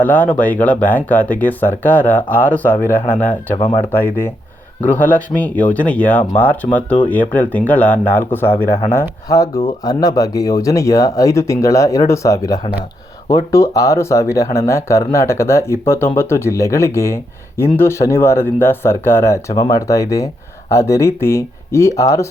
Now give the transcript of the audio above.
ಫಲಾನುಭವಿಗಳ ಬ್ಯಾಂಕ್ ಖಾತೆಗೆ ಸರ್ಕಾರ 6,000 ಹಣನ ಜಮಾ ಮಾಡ್ತಾ ಇದೆ. ಗೃಹಲಕ್ಷ್ಮಿ ಯೋಜನೆಯ ಮಾರ್ಚ್ ಮತ್ತು ಏಪ್ರಿಲ್ ತಿಂಗಳ 4,000 ಹಣ ಹಾಗೂ ಅನ್ನಭಾಗ್ಯ ಯೋಜನೆಯ 5 ತಿಂಗಳ 2,000 ಹಣ, ಒಟ್ಟು 6,000 ಹಣನ ಕರ್ನಾಟಕದ 29 ಜಿಲ್ಲೆಗಳಿಗೆ ಇಂದು ಶನಿವಾರದಿಂದ ಸರ್ಕಾರ ಜಮಾ ಮಾಡ್ತಾ ಇದೆ. ಅದೇ ರೀತಿ ಈ 6.